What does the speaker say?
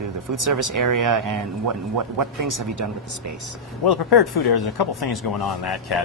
the food service area, and what things have you done with the space? Well, the prepared food area, there's a couple things going on in that category.